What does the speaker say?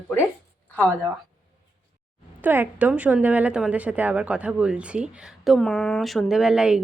করে খাওয়া দাওয়া। তো একদম সন্ধেবেলা তোমাদের সাথে আবার কথা বলছি। তো মা সন্ধেবেলা।